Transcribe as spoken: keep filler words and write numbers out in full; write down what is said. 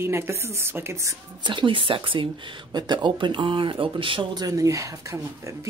V-neck. This is like, it's definitely sexy with the open arm, open shoulder, and then you have kind of like the